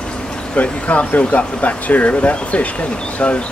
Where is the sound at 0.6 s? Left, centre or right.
Left.